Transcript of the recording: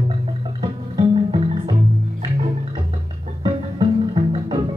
(no speech)